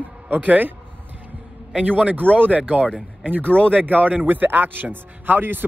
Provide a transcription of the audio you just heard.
okay? And you want to grow that garden, and you grow that garden with the actions. How do you